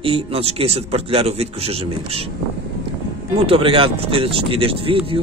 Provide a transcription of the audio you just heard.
E não se esqueça de partilhar o vídeo com os seus amigos. Muito obrigado por ter assistido este vídeo.